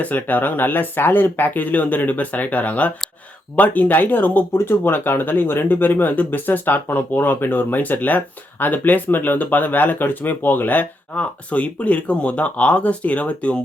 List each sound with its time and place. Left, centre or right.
0.0 s speech: left